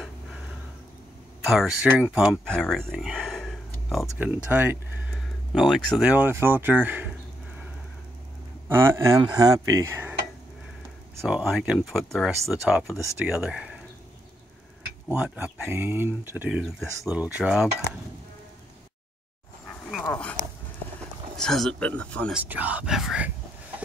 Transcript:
Power steering pump, everything. Belt's good and tight. No leaks of the oil filter. I am happy. So I can put the rest of the top of this together. What a pain to do this little job. Oh, this hasn't been the funnest job ever.